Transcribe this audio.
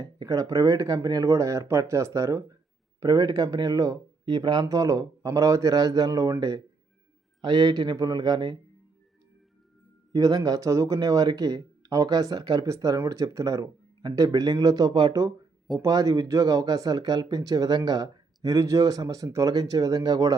ఇక్కడ ప్రైవేట్ కంపెనీలు కూడా ఏర్పాటు చేస్తారు. ప్రైవేట్ కంపెనీల్లో ఈ ప్రాంతంలో అమరావతి రాజధానిలో ఉండే ఐఐటి నిపుణులు కానీ ఈ విధంగా చదువుకునే వారికి అవకాశాలు కల్పిస్తారని కూడా చెప్తున్నారు. అంటే బిల్డింగ్లతో పాటు ఉపాధి ఉద్యోగ అవకాశాలు కల్పించే విధంగా, నిరుద్యోగ సమస్యను తొలగించే విధంగా కూడా.